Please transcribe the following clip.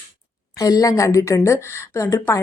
എല്ലാം കണ്ടിട്ടുണ്ട്. അപ്പോൾ എന്നിട്ട്.